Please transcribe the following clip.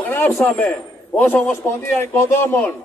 Γράψαμε ως Ομοσπονδία Οικοδόμων.